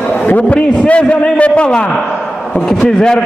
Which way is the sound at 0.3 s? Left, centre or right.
Left.